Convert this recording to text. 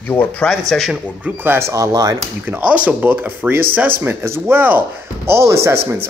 your private session or group class online. You can also book a free assessment as well. All assessments